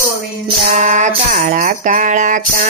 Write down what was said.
ગોવિંદા. કાળા કાળા.